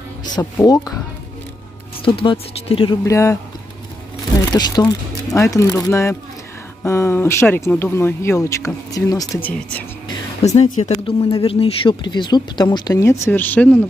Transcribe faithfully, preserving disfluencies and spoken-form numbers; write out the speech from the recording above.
Сапог сто двадцать четыре рубля. А это что? А это надувная, э, шарик надувной, елочка, девяносто девять. Вы знаете, я так думаю, наверное, еще привезут, потому что нет совершенно.